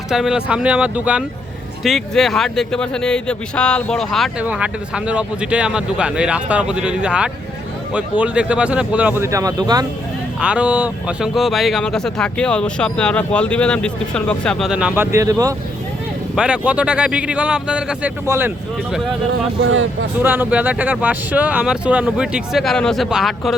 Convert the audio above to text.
Terminal সামনে আমার দোকান। ঠিক যে হাট দেখতে পাচ্ছেন, এই যে বিশাল বড় হাট, এবং হাটের সামনের অপোজিটে আমার দোকান, এই রাস্তার অপোজিটে যে হাট, ওই পোল দেখতে পাচ্ছেন, পোলের অপোজিটে আমার দোকান। আরও অসংখ্য বাইক আমার কাছে থাকে, অবশ্য আপনারা কল দিবেন, আমি ডিসক্রিপশন বক্সে আপনাদের নাম্বার দিয়ে দেবো। ভাইরা কত টাকায় বিক্রি করলাম আপনাদের কাছে একটু বলেন। 94,000 টাকার 500। আমার 94 টিকছে, কারণ হচ্ছে হাট খরচ।